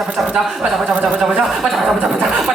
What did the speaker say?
반짝 반짝 반짝 반짝 반짝 반짝 반짝 반짝 반짝.